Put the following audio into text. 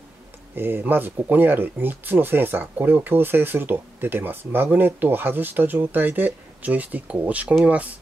まずここにある3つのセンサー、これを矯正すると出てます。マグネットを外した状態でジョイスティックを押し込みます。